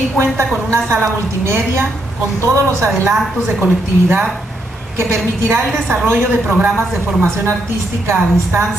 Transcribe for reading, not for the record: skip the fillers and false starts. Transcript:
Cuenta con una sala multimedia con todos los adelantos de conectividad que permitirá el desarrollo de programas de formación artística a distancia.